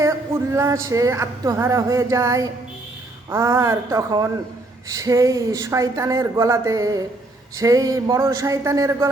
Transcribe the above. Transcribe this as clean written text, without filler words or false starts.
উল্লাসে আত্মহারা হয়ে যায়। আর তখন সেই শয়তানের গলাতে, সেই বড় শয়তানের গলা।